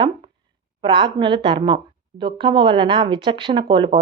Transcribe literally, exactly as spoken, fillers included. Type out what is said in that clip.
ప్రాజ్ఞుల ధర్మం. దుఃఖము వలన విచక్షణ కోల్పో.